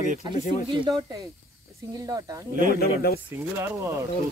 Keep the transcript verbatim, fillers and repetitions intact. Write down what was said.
అది single dot single dot Single or two.